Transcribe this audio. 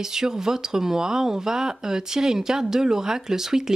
Et sur votre mois, on va tirer une carte de l'oracle Sweet.